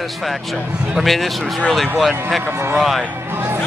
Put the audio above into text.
Satisfaction. I mean, this was really one heck of a ride.